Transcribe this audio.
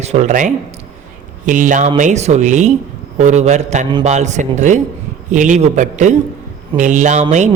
சொல்கிறேன். இல்லாமை சொல்லி ஒருவர் தன்பால் சென்று இழிவுபட்டு நில்லாமை.